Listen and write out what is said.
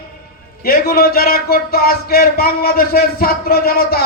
এগুলো যারা করতো আজকের বাংলাদেশের ছাত্র জনতা।